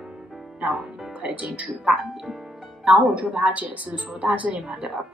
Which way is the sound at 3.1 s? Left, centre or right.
Right.